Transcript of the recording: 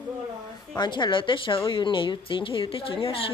Ho ntshe lawv twb sawv ua yus niam yus txiv ntshe yus twb tsis nyuaj siab.